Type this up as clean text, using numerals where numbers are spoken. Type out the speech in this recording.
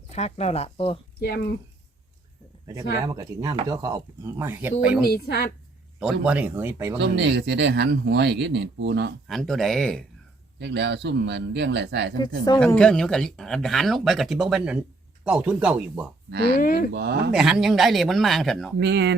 คักแล้วล่ะปู แจ่ม ก็จักแล้วมันก็สิงามตัวเขาเอามาเฮ็ดไป ศูนย์นี่ชัด ตดบ่ได้เหยไปบาง ซุ่มนี่ก็สิได้หันหัวอีกนิดนี่ปูเนาะ หันตัวใด เรียกแล้วซุ่มเหมือนเลี้ยงไหลสายทั้งเทิง ทั้งเทิงนี่มันก็หันลงไปก็สิบ่แม่น909อีกบ่ น่ะเห็นบ่ มันไปหันยังไดเลยมันมาจังซั่นเนาะ แม่น